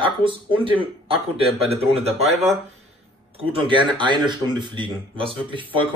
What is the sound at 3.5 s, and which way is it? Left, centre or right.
Speech, centre.